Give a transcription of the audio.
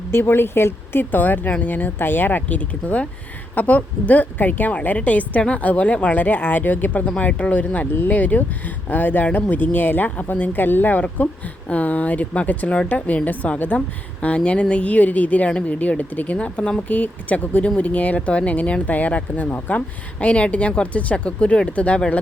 അടിപൊളി ഹെൽത്തി തോരനാണ് ഞാൻ തയ്യാറാക്കിയിരിക്കുന്നത്. അപ്പോൾ ഇത് കഴിക്കാൻ വളരെ ടേസ്റ്റാണ്, അതുപോലെ വളരെ ആരോഗ്യപ്രദമായിട്ടുള്ള ഒരു നല്ലൊരു ഇതാണ് മുരിങ്ങയില. അപ്പോൾ നിങ്ങൾക്ക് എല്ലാവർക്കും രുക്മ കിച്ചണിലോട്ട് വീണ്ടും സ്വാഗതം. ഞാനിന്ന് ഈ ഒരു രീതിയിലാണ് വീഡിയോ എടുത്തിരിക്കുന്നത്. അപ്പോൾ നമുക്ക് ഈ ചക്കക്കുരു മുരിങ്ങയില തോരൻ എങ്ങനെയാണ് തയ്യാറാക്കുന്നത് നോക്കാം. അതിനായിട്ട് ഞാൻ കുറച്ച് ചക്കക്കുരു എടുത്തതാ.